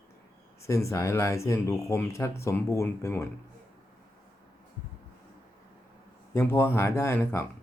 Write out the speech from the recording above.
เส้นสายลายเส้นดูคมชัดสมบูรณ์ไปหมด ยังพอหาได้นะครับ